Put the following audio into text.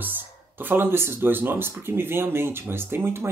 Estou falando desses dois nomes porque me vem à mente, mas tem muito mais.